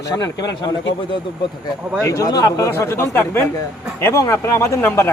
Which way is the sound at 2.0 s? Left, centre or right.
Left.